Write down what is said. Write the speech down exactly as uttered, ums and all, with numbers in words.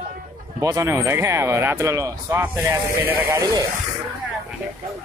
बचाउने हुँदा क्या अब रातो स्वात्त ल्याएको पेलेर गाडीले।